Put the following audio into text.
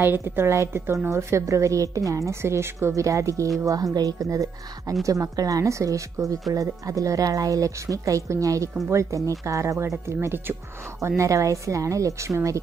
1990 ഫെബ്രുവരി 8-നാണ് സുരേഷ് ഗോപി രാധികയെ വിവാഹം കഴിക്കുന്നത്. 5 മക്കളാണ് സുരേഷ് ഗോപിക്കുള്ളത്. അതിലൊരാളായ ലക്ഷ്മി കൈക്കുഞ്ഞായിരിക്കുമ്പോൾ തന്നെ കാർ അപകടത്തിൽ മരിച്ചു. 1.5 വയസ്സിലാണ് ലക്ഷ്മി മരിക്കുന്നത്.